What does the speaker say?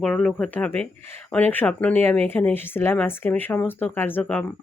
বড় লোক হতে হবে। অনেক স্বপ্ন নিয়ে আমি এখানে এসেছিলাম। আজকে আমি সমস্ত কার্যক্রম।